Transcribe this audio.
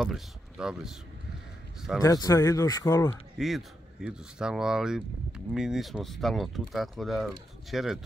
Dobri su, dobri su. Stvarno Deca idu u školu? Idu, idu stalno, ali mi nismo stalno tu, tako da ćere.